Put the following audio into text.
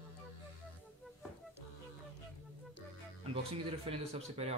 Unboxing की तरफ चलें तो सबसे पहले।